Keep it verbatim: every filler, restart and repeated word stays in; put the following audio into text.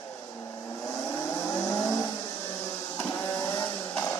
(no speech)